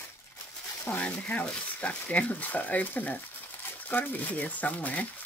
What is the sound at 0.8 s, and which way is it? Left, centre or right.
Speech, left.